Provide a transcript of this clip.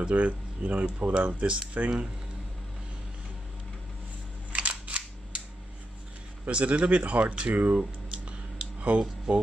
Do it, you know, you pull down this thing. But it's a little bit hard to hold both.